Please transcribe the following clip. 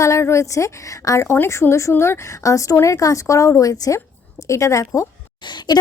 Colour রয়েছে আর অনেক সুন্দর সুন্দর স্টোনের কাজ করাও রয়েছে। এটা দেখো, এটা।